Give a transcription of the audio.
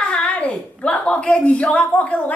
Haha rĩ, ndwakorwo ũkĩnyihia, ũgakorwo ũkĩrũga.